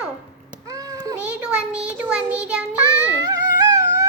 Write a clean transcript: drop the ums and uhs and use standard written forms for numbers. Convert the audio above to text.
หนีด่วนหนีด่วนหนีเดี๋ยวนี้